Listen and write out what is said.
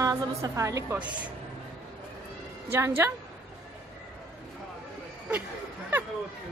Mağaza bu seferlik boş. Can Can.